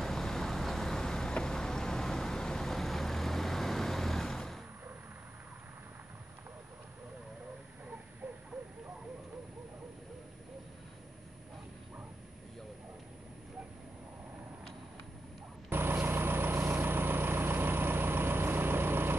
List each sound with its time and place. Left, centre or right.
0.0 s vehicle: centre
15.7 s vehicle: right